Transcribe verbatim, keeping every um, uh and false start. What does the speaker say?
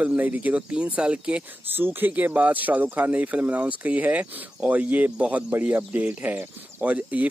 Film नहीं दिखी। तो तीन साल के सूखे के बाद शाहरुख खान ने ये फिल्म अनाउंस की है और ये बहुत बड़ी अपडेट है। और ये।